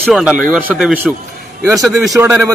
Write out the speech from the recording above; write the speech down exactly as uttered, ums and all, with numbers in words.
വിഷു ഉണ്ടല്ലോ, ഈ വർഷത്തെ വിഷു, ഈ വർഷത്തെ വിഷുവോടനുബന്ധിച്ച്.